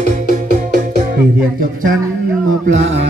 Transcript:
ที่เรียนจบชั้นม.ปลา